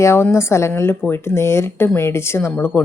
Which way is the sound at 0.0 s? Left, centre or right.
Left.